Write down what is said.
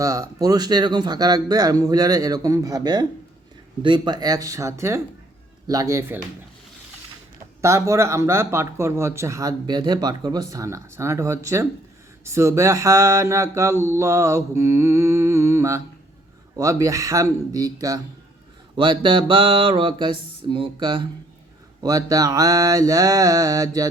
পুরুষরা এরকম ফাঁকা রাখবে আর মহিলারা এরকমভাবে দুই পা একসাথে লাগিয়ে ফেলবে। তারপরে আমরা পাঠ করব হচ্ছে হাত বেঁধে পাঠ করব সানা। সানাটা হচ্ছে সুবহানাকাল্লাহুম্মা ওয়া বিহামদিকা ওয়া তাবারাকা ইসমুকা ওয়া তাআলা।